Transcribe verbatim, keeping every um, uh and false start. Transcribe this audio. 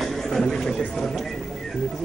మళ్ళీ పెట్టేస్తారన్నా.